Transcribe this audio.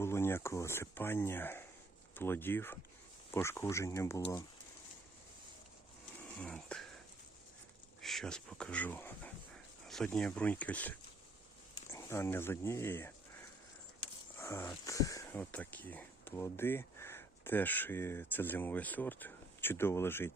Було ніякого осипання плодів, пошкоджень не було. От. Щас покажу. З однієї бруньки ось, а не з однієї, а от такі плоди. Теж це зимовий сорт, чудово лежить.